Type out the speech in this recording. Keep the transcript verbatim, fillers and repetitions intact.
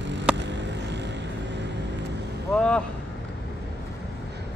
와.